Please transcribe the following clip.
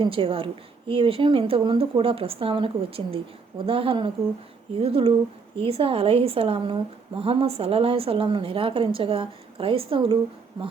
ఈ విషయం ఇంతకు ముందు కూడా ప్రస్తావనకు వచ్చింది. ఉదాహరణకు యూదులు ఈసా అలైహిస్సలాంను, ముహమ్మద్ సల్లల్లాహు అలైహి వసల్లంను నిరాకరించగా, క్రైస్తవులు.